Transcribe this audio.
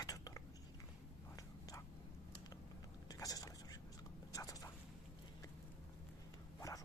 ঠিক আছে, চলো চলো, যা যা যা।